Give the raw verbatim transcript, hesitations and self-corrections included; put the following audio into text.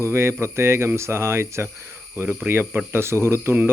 പ്രത്യേകം സഹായിച്ച ഒരു പ്രിയപ്പെട്ട സുഹൃത്തുണ്ടോ?